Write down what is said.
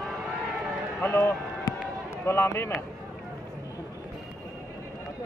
Hello, कोलाम्बी में।